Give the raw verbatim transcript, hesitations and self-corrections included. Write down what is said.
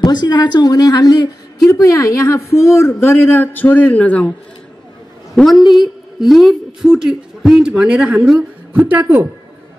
बसिरहेछौँ भने हामीले कृपया यहाँ फोहोर गरेर छोडेर नजाउँ। Only leave foot print भनेर हाम्रो खुट्टाको।